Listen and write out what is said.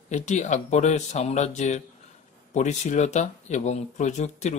এটি আকবরের সাম্রাজ্যের পরিশীলতা এবং প্রযুক্তির।